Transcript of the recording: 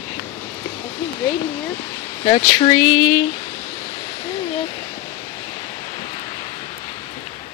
I see reindeer. The tree.